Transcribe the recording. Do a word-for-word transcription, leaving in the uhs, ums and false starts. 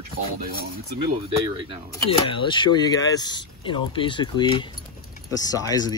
All day long. It's the middle of the day right now. Yeah, let's show you guys, you know, basically the size of